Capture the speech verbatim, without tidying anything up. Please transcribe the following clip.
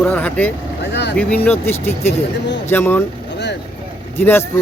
হাটে বিভিন্ন ডিস্ট্রিক্ট থেকে, যেমন দিনাজপুর।